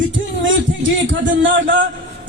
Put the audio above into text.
Bütün mülteci kadınlarla.